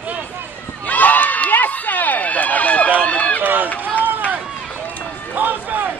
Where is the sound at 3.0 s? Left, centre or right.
Left.